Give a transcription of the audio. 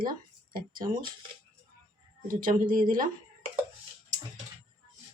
দিলাম 1 চামচ, 2 চামচ দিয়ে দিলাম।